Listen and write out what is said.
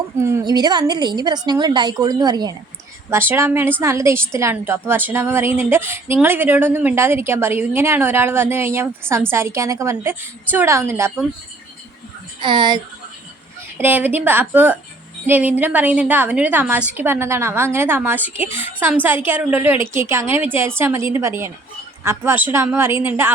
ഇവർ വന്നില്ലേ, ഇനി പ്രശ്നങ്ങൾ ഉണ്ടായിക്കോളും എന്ന് പറയുകയാണ്. വർഷയുടെ അമ്മയാണെന്ന് വെച്ചാൽ നല്ല ദേഷ്യത്തിലാണ് കേട്ടോ. അപ്പോൾ വർഷയുടെ അമ്മ പറയുന്നുണ്ട്, നിങ്ങൾ ഇവരോടൊന്നും മിണ്ടാതിരിക്കാൻ പറയൂ, ഇങ്ങനെയാണ് ഒരാൾ വന്നു കഴിഞ്ഞാൽ സംസാരിക്കാന്നൊക്കെ പറഞ്ഞിട്ട് ചൂടാവുന്നുണ്ട്. അപ്പം രേവതിയും അപ്പോൾ രവീന്ദ്രൻ പറയുന്നുണ്ട്, അവനൊരു തമാശയ്ക്ക് പറഞ്ഞതാണ്, അവൻ അങ്ങനെ തമാശയ്ക്ക് സംസാരിക്കാറുണ്ടല്ലോ ഇടയ്ക്കൊക്കെ, അങ്ങനെ വിചാരിച്ചാൽ മതി എന്ന് പറയാണ്. അപ്പോൾ വർഷയുടെ അമ്മ പറയുന്നുണ്ട്.